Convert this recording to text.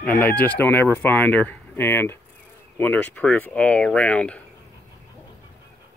And they just don't ever find her, and when there's proof all around.